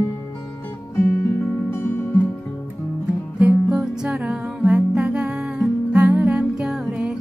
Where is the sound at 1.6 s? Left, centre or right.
Left.